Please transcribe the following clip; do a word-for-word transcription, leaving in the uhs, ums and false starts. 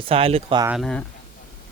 ซ้ายหรือขวานะฮะ